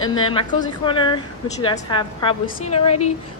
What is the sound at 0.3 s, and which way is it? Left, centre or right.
A woman's voice, centre.